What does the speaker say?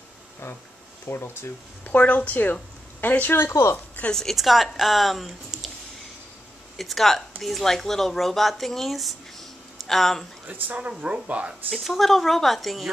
Portal 2. Portal 2. And it's really cool because it's got these like little robot thingies. It's not a robot. It's a little robot thingy.